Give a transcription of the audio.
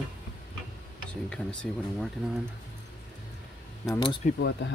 So you can kind of see what I'm working on. Now most people at the